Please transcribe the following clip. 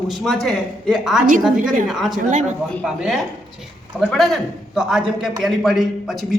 ઉષ્મા છે એ આ છેડાથી કરીને આ છેડા તરફ વહન પામે છે. ખબર પડે છે ને? તો આ જેમ કે પહેલી પડી, પછી બીજી.